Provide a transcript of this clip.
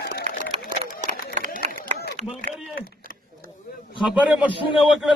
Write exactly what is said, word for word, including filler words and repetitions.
ملګري خبرې مشونه وکړه.